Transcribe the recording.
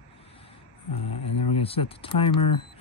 And then we're going to set the timer.